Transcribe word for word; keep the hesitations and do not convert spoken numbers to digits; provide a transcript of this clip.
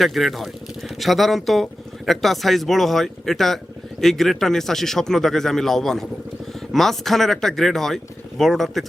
Grade হয়। সাধারণত একটা সাইজ বড় হয়, এটা এই গ্রেডটা নিয়ে চাষি স্বপ্ন দেখে যে আমি লাভবান হব। মাঝখানের একটা গ্রেড হয়, বড়টার থেকে।